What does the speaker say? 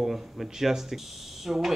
Majestic. So wait.